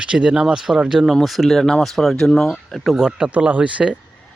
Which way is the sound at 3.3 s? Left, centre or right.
Centre.